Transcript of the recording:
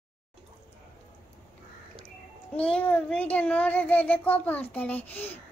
ನೀವು ವಿಡಿಯೋ ನೋಡೋದ್ರಲ್ಲಿ ಕೋಪ ಮಾಡ್ತಾಳೆ.